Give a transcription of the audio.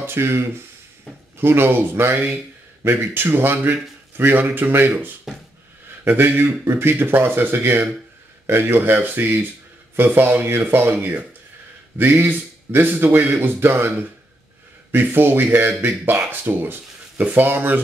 To, who knows, 90, maybe 200, 300 tomatoes. And then you repeat the process again, and you'll have seeds for the following year, the following year. This is the way that it was done before we had big box stores. The farmers